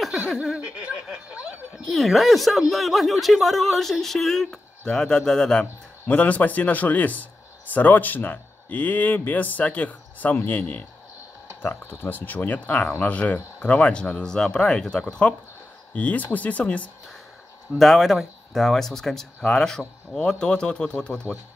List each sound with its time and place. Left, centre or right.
0.3 s speech: centre
1.9 s speech: centre
17.7 s speech: centre